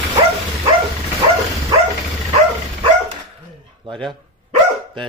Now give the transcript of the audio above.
Lie down. There.